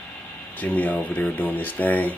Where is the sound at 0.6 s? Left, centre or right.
Centre.